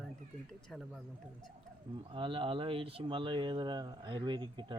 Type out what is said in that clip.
అలాంటివి తింటే చాలా బాగుంటుందని చెప్తాను. అలా అలా ఇడిచి మళ్ళీ ఏదైనా ఆయుర్వేదిక్ గిట్ట.